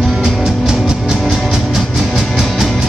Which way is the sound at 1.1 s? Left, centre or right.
Centre.